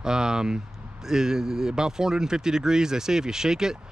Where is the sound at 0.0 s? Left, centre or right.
Right.